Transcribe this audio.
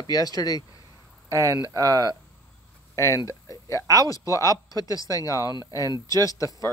Yesterday, and I put this thing on, and just the